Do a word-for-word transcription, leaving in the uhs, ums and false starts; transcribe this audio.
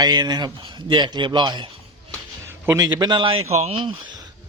นะครับ แยกเรียบร้อย พวกนี้จะเป็นอะไรของ